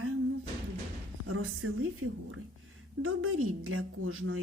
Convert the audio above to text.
Граємо в гру. Розсели фігури. Доберіть для кожної.